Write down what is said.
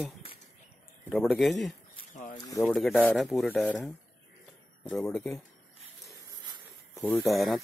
रबड़ के जी, रबड़ के टायर हैं, पूरे टायर हैं रबड़ के, फुल टायर हैं।